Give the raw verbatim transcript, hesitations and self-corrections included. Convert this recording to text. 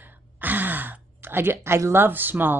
Ah, I, I love small.